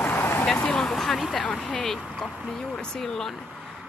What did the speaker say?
Miten silloin, kun hän itse on heikko, niin juuri silloin.